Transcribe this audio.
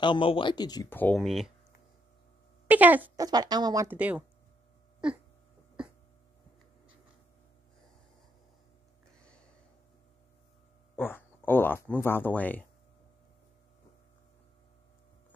Elmo, why did you pull me? Because that's what Elmo wants to do. Oh, Olaf, move out of the way.